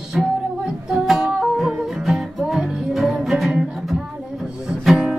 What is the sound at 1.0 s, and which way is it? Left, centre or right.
Music, centre.